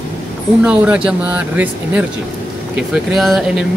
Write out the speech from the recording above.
Una obra llamada Res Energy, que fue creada en el